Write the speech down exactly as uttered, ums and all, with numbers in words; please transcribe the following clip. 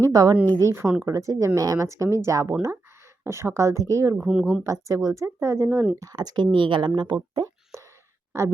বাবা নিজেই ফোন করেছে যে ম্যাম আজকে আমি যাব না, সকাল থেকেই ওর ঘুম ঘুম পাচ্ছে বলছে, তার জন্য আজকে নিয়ে গেলাম না পড়তে। আর।